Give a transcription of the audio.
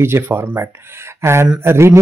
format, and